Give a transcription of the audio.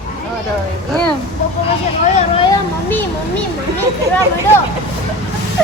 એમ. બપોર પછી રોયો રોયો, mummy mummy mummy કરવા માંડ્યો.